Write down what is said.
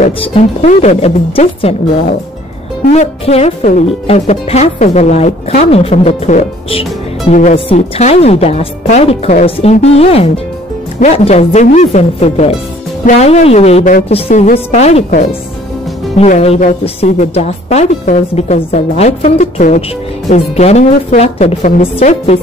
And pointed at the distant wall. Look carefully at the path of the light coming from the torch. You will see tiny dust particles in the end. What is the reason for this? Why are you able to see these particles? You are able to see the dust particles because the light from the torch is getting reflected from the surface.